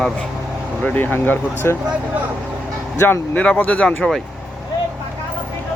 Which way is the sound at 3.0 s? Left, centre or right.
Left.